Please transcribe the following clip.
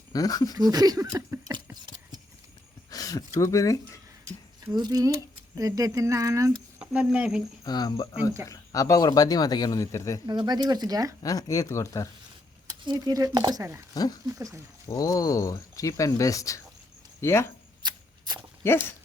ತೂಪಿ. ತೂಪಿನಿ. ತೂಪಿನಿ ಎಡ್ಡೆ ತಿನ್ನ ಆನ ಮದ್ಮೆ ಆಪಿನಿ. ಅಂಚ. ಅಪ್ಪ ಕೂಡ ಬದ್ದಿ ಮಾತ ಕೇಳೊಂದಿತ್ತಿರ್ತೆ. ಬಗ ಬದಿ ಕೊಡ್ತುಜಾ? ಹಾಂ, ಏತ್ ಕೊಡ್ತಾರೆ? ಈ ತೀರ 30,000. ಹಾಂ? 30,000. ಓ, cheap and best, yeah, yes.